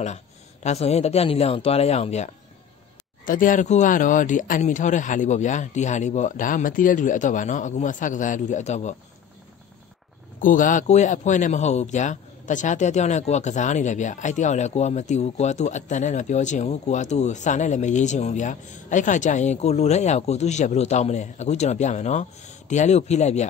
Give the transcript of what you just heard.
လား။ဒါဆိုရင်တတိယနည်းလမ်းကိုသွားလိုက်ရအောင်ဗျ။တတိယတစ်ခုကတော့ဒီ enemy ထောက်တဲ့ဟာလေးပေါ့ဗျာ။ဒီဟာလေးပေါ့။ဒါကမသိတဲ့လူတွေအတွက်ပါနော်။အခုမှစကစားတဲ့လူတွေအတွက်ပေါ့။ကိုကကိုယ့်ရဲ့အဖွဲ့နဲ့မဟုတ်ဘူးဗျာ။တခြားတယောက်တယောက်နဲ့ကိုကကစားနေတယ်ဗျ။အဲ့တယောက်လည်းကိုကမသိဘူး။ကိုကသူ့အသံနဲ့မပြောချင်ဘူး။ကိုကသူ့ကိုစာနဲ့လည်းမရေးချင်ဘူးဗျာ။အဲ့ခါကျရင်ကိုလိုတဲ့အရာကိုသူ့ဆီကဘယ်လိုတောင်းမလဲ။အခုကျွန်တော်ပြမယ်နော်။ဒီဟာလေးကိုဖိလိုက်ဗျ။